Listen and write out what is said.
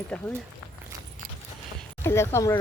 এটা হবে না। দেখো আমরা।